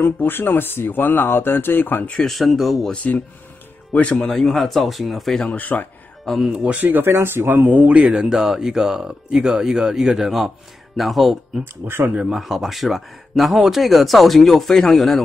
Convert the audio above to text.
不是那么喜欢了啊，但是这一款却深得我心。为什么呢？因为它的造型呢非常的帅。我是一个非常喜欢魔物猎人的一个人啊。然后，我算人吗？好吧，是吧。然后这个造型就非常有那种。